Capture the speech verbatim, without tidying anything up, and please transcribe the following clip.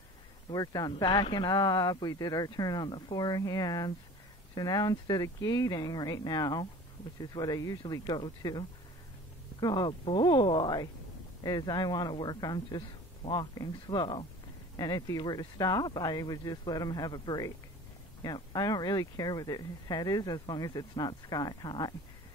Worked on backing up. We did our turn on the forehands. So now instead of gaiting right now, which is what I usually go to, good boy, is I want to work on just walking slow. And if he were to stop, I would just let him have a break. Yeah, I don't really care what his head is as long as it's not sky high.